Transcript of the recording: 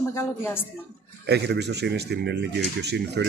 Μεγάλο διάστημα. Έχετε εμπιστοσύνη στην ελληνική δικαιοσύνη;